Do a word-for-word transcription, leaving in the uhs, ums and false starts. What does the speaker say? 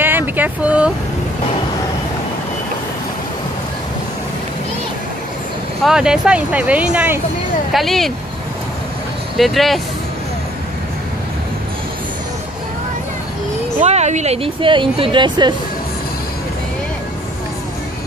Be careful. Oh, that side is like very nice. Kalin, the dress. Why are we like this here into dresses?